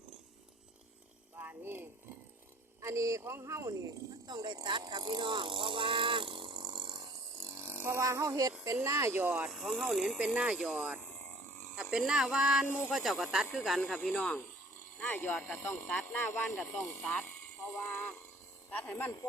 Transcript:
บ้านนี้ อันนี้ของเฮานี่มันต้องได้ตัดค่ะพี่น้อง เพราะว่าเฮาเฮ็ดเป็นหน้าหยอดของเฮานี่มันเป็นหน้าหยอด ถ้าเป็นหน้าว่านหมู่เขาเจ้าก็ตัดคือกันค่ะพี่น้อง หน้าหยอดก็ต้องตัด หน้าว่านก็ต้องตัด เพราะว่า ตัดให้มัน